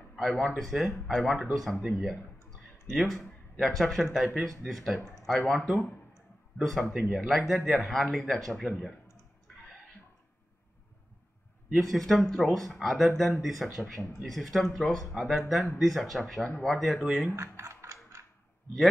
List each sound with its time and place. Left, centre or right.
0.1 s speech: centre
2.9 s speech: centre
11.9 s speech: centre
17.4 s mechanisms: right